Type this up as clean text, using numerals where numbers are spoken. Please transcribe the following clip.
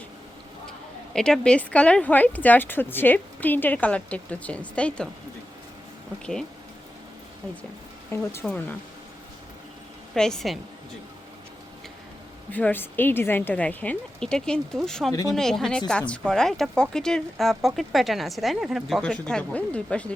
এটা base colour white, just হচ্ছে প্রিন্টের কালারটা একটু চেঞ্জ, তাই তো? জি। ওকে, এই যে এই হচ্ছে ওড়না, প্রাইস সেম। জি। ভিউয়ার্স, এই ডিজাইনটা দেখেন, এটা কিন্তু সম্পূর্ণ এখানে কাজ করা। এটা পকেট প্যাটার্ন আছে, তাই না? এখানে পকেট থাকবে দুই পাশে।